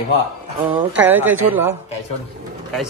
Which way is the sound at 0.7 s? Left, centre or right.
Centre.